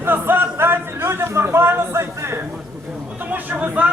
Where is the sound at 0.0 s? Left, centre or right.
Right.